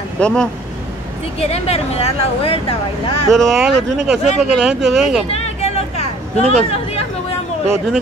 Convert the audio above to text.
¿Cómo? Si quieren verme dar la vuelta, bailar. Pero algo tiene que hacer para que la gente venga. Si no, que local. Todos los días me voy a mover. Pero tiene